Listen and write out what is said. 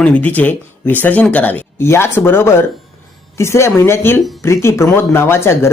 विधीचे विसर्जन करावे. याचबरोबर तिसऱ्या महिन्यातील प्रीती प्रमोद नावाच्या.